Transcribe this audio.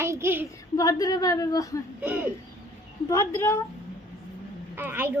ভদ্রভাবে বল, ভদ্র। I.